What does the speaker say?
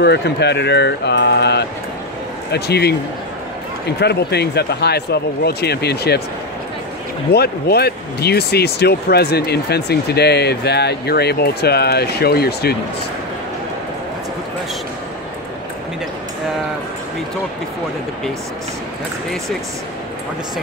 Were a competitor, achieving incredible things at the highest level, world championships. What do you see still present in fencing today that you're able to show your students? That's a good question. I mean, we talked before that the basics. That's basics are the same.